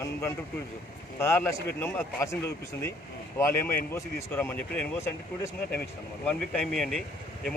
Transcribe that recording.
1 to 2 16 లక్షలు పెట్టినాం. అది పాసింగ్లో చూపిస్తుంది. వాళ్ళు ఏమో ఎన్ఓసి తీసుకురామని చెప్పి, ఎన్ఓసి అంటే 2 డేస్ మీద టైం ఇచ్చినాం. 1 వీక్ టైం ఇవ్వండి.